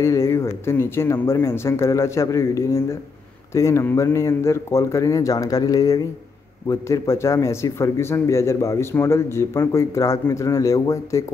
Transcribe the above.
લેવી હોય તો નીચે નંબર મેન્શન કરેલા છે આપણે વિડીયોની અંદર, તો એ નંબરની અંદર કોલ કરીને જાણકારી લઈ લેવી. 7250 Massey Fergusson 2022 model, જે પણ કોઈ ગ્રાહક મિત્રોને લેવું હોય તે.